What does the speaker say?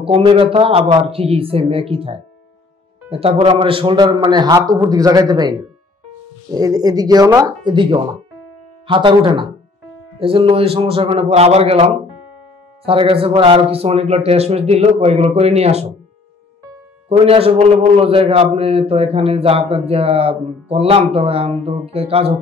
কমে ব্যথা, আবার ঠিকই সেম একই থাকে। তারপর আমার শোল্ডার মানে হাত উপর দিকে জাগাইতে পারি না, এদিকেও না এদিকেও না, হাত আর উঠে না। এই জন্য এই সমস্যার কারণে পরে আবার গেলাম স্যারের কাছে। পরে আরো কিছু অনেকগুলো টেস্ট মেস্ট দিল, এগুলো করে নিয়ে আসো, করে নিয়ে আসো বললো যে আপনি তো এখানে যা যা করলাম তো তো কাজ।